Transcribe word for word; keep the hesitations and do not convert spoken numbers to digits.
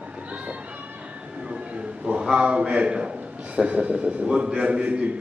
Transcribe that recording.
En quelque sorte. Ok. Ko haa weeta. Votre dernier.